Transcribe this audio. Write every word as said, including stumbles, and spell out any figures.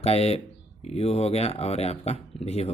का ये यू हो गया और ये आपका भी हो।